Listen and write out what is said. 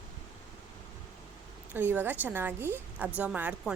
ಇವಾಗ ಚೆನ್ನಾಗಿ ಅಬ್ಸರ್ವ್ ಮಾಡ್ಕೊಂಡು.